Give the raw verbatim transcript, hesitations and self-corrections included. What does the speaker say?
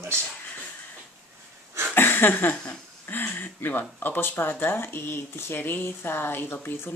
Μέσα. Λοιπόν, όπως πάντα, οι τυχεροί θα ειδοποιηθούν.